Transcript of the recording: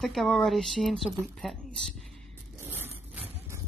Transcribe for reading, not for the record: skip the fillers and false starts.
Think I've already seen some wheat pennies.